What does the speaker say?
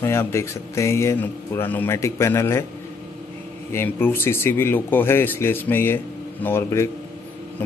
में आप देख सकते हैं ये पूरा न्यूमेटिक पैनल है। ये इम्प्रूव CCB लोको है, इसलिए इसमें ये नॉर ब्रेक।